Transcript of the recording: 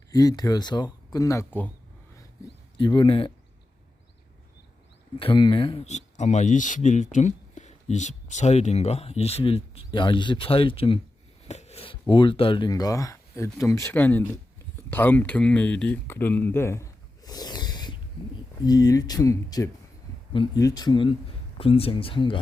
되어서 끝났고, 이번에 경매 아마 20일쯤, 24일인가 20일, 24일쯤 5월달인가 좀 시간이 다음 경매일이 그런데, 이 1층 집 1층은 근생상가.